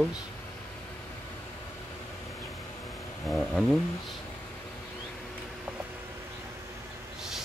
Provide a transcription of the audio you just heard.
Onions.